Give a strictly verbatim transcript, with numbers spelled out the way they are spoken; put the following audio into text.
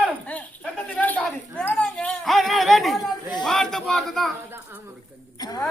ரத்தத்தை வேர்க்காது. வேணாங்க. அதனால வேண்டி பார்த்து பார்த்து தான்.